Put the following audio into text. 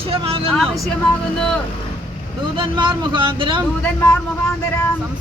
ആവശ്യമാകുന്നു. ആവശ്യമാകുന്നു. ദൂതന്മാർ മുഖാന്തരം ദൂതന്മാർ മുഖാന്തരം.